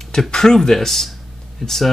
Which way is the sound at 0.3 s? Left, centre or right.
Centre.